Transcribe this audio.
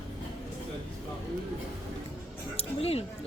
Блін.